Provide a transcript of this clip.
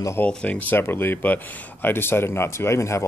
The whole thing separately, but I decided not to. I even have